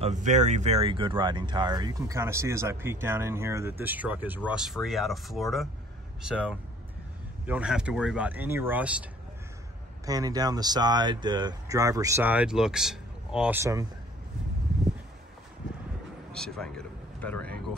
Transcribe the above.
A very, very good riding tire. You can kind of see as I peek down in here that this truck is rust-free out of Florida. So you don't have to worry about any rust. Panning down the side, the driver's side looks awesome. Let's see if I can get a better angle.